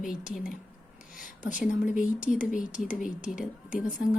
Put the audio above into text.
Wait ചെയ്യുന്നത്. പക്ഷെ നമ്മൾ വെയിറ്റ് ചെയ്ത് വെയിറ്റ് ചെയ്ത് വെയിറ്റ് ചെയ്ത് ദിവസങ്ങൾ.